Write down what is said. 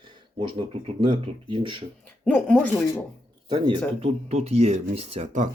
Можна тут одне, тут інше. Ну, можливо. Та ні, тут є місця. Так.